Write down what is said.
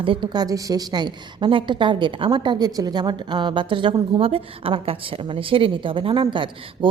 তো কাজের শেষ নাই, মানে একটা টার্গেট, আমার টার্গেট ছিল যে আমার বাচ্চারা যখন ঘুমাবে আমার কাজ মানে সেরে নিতে হবে, নানান কাজ।